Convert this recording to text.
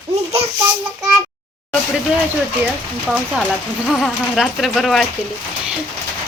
कपडे धुवायचे होते पण पाऊस आला, रात्रभर वाळतेली.